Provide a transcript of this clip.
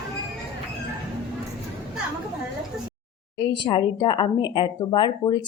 এই শাড়িটা আমি এতবার পরেছি।